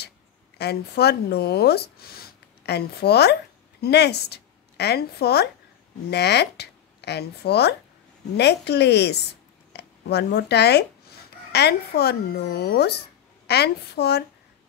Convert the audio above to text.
N for nose, N for nest, N for net, N for necklace. One more time. N for nose, N for